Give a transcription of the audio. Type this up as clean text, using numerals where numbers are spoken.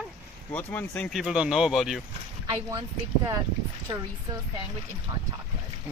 What's one thing people don't know about you? I once dipped a chorizo sandwich in hot chocolate.